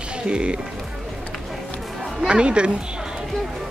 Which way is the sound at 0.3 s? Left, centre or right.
Right.